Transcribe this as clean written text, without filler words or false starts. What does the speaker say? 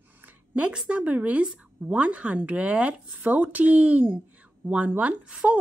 Next number is 114. 114.